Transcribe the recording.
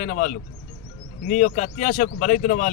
వాళ్ళు, నీ యొక్క అత్యాశకు బలైతున్న వాళ్ళు.